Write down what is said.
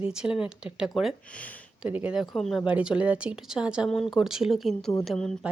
দিচ্ছিলাম একটা একটা করে। তো এদিকে দেখো আমরা বাড়ি চলে যাচ্ছি। একটু চা চা মন করছিল, কিন্তু তেমন।